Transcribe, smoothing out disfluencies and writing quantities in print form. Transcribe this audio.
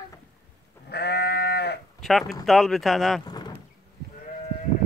Çak bir dal bir tane al.